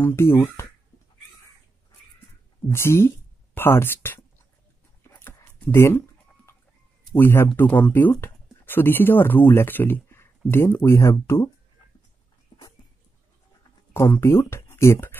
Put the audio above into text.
Compute G first, then we have to compute, so this is our rule actually, then we have to compute F.